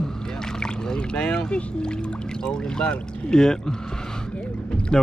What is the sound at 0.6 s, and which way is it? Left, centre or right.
Speech, centre.